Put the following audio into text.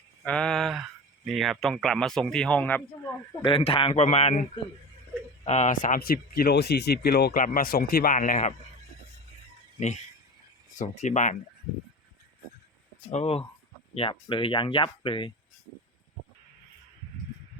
นี่ครับต้องกลับมาส่งที่ห้องครับ เดินทางประมาณ30กิโล40กิโลกลับมาส่งที่บ้านแล้วครับ นี่ ส่งที่บ้าน โอ้ยับเลยยางยับเลย